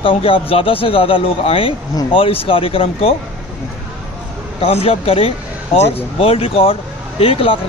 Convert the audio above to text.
हूँ कि आप ज़्यादा से ज़्यादा लोग आएँ और इस कार्यक्रम को कामयाब करें और वर्ल्ड रिकॉर्ड 1 lakh.